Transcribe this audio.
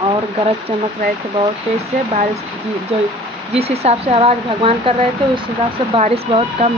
और गरज चमक रहे थे बहुत तेज़ से। बारिश जो जिस हिसाब से आवाज़ भगवान कर रहे थे उस हिसाब से बारिश बहुत कम।